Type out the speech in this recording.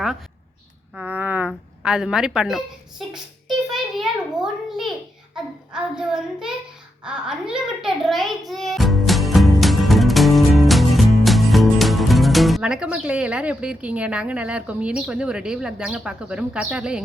அது மாதிரி பண்ணும். 65 ரியல் ஓன்லி. அது வந்து அன்லிமிட்டெட் ரைட்ஸு. வணக்கம் மக்களே, எல்லாரும் எப்படி இருக்கீங்க? நாங்கள் நல்லா இருக்கோம். இன்னைக்கு வந்து ஒரு டே விளாக் தாங்க பார்க்க போகிறோம். கத்தாரில்.